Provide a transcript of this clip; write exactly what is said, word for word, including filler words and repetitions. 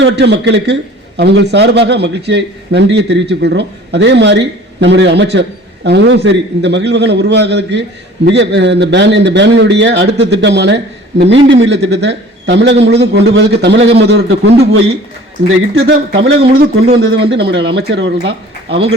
ஆதரவற்ற மக்களுக்கு அவங்க சார்பாக மகிழ்ச்சியை நன்றியை தெரிவித்துக் கொள்கிறோம். அதே மாதிரி நம்முடைய அமைச்சர் அவங்களும் சரி, இந்த மகிழ்வாகனம் உருவாகிறதுக்கு மிக அஹ், இந்த பேன் இந்த பேனனுடைய அடுத்த திட்டமான இந்த மீண்டும் இல்ல திட்டத்தை தமிழகம் முழுவதும் கொண்டு போவதற்கு தமிழக முதல்வர்கிட்ட கொண்டு போய் இந்த திட்டத்தை தமிழகம் முழுவதும் கொண்டு வந்தது வந்து நம்முடைய அமைச்சர் அவர்கள் தான். அவங்க.